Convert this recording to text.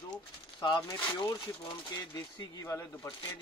साथ में pure chiffon के देसी घी वाले दुपट्टे।